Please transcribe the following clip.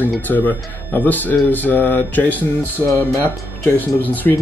Single turbo. Now this is Jason's map. Jason lives in Sweden.